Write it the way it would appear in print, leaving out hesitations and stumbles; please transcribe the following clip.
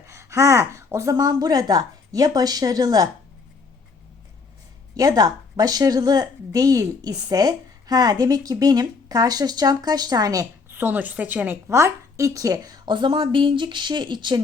Ha, o zaman burada ya başarılı ya da başarılı değil ise, ha, demek ki benim karşılaşacağım kaç tane sonuç seçenek var? 2. O zaman birinci kişi için